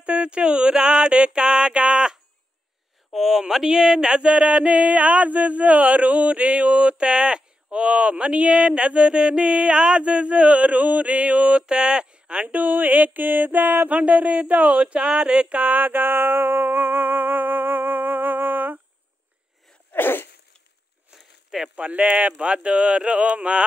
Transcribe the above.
चुराड़ कागा। ओ मनिए नजर नियाज जरूर उते, ओ मनिए नजर नियाज जरूर उते, अंडू एक दे फंडर दो चार कागा। ते पल्ले बद रोमाल।